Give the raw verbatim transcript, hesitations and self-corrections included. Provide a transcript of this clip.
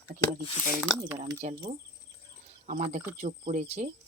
কাকিমা কিছু পড়েনি, এবার আমি চালবো। আমার দেখো চোখ পড়েছে।